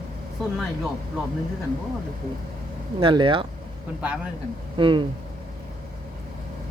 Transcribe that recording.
ส้นไม้รอบหนึ่งคือกันบ่หรือปลูก นั่นแหล้ว เพิ่นปามาคือกัน อืม